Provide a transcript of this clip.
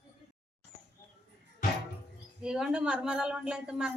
ఇదిగోండి మరమరాలు ఉండలు అయితే మనం.